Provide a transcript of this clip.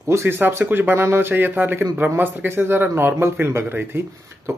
उस हिसाब से कुछ बनाना चाहिए था। लेकिन ब्रह्मास्त्र कैसे जरा नॉर्मल फिल्म लग रही थी, तो।